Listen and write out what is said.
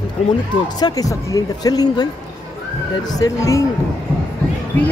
Com monitor. Será que é isso aqui, hein? Deve ser lindo, hein? Deve ser lindo.